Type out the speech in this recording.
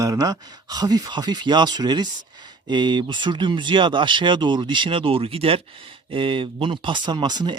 Hafif hafif yağ süreriz. Bu sürdüğümüz yağ da aşağıya doğru, dişine doğru gider. Bunun paslanmasını